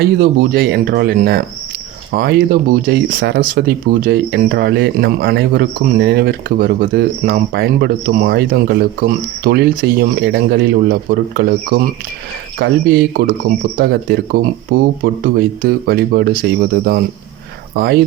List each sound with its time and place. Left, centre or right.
0.0 s speech: right
15.2 s speech: right